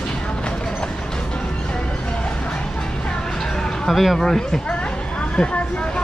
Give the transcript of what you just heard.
I think I'm ready.